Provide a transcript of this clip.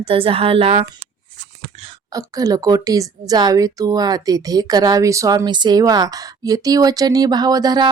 झाला. अक्कलकोटी जावे तुवा, तेथे करावी स्वामी सेवा. यतिवचनी भावधरा.